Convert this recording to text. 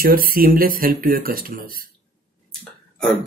Seamless help to your customers?